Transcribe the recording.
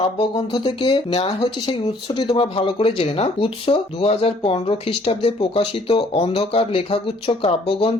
কাব্যগ্রন্থ থেকে নেওয়া হয়েছে সেই উৎসটি তোমরা ভালো করে জেনে নাও। উৎস 2015 খ্রিস্টাব্দে প্রকাশিত অন্ধকার লেখাগুচ্ছ কাব্যগ্রন্থ।